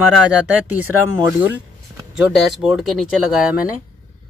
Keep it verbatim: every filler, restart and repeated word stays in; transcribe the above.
हमारा आ जाता है तीसरा मॉड्यूल जो डैशबोर्ड के नीचे लगाया मैंने।